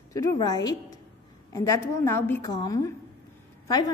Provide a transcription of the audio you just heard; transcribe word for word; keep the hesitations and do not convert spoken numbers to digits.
to the right, and that will now become five